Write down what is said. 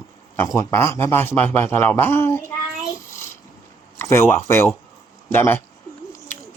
สามคนไปละบ๊ายบายสบายสบายเรา bye บ๊ายบาย fail ว่ะ fail ได้ไหม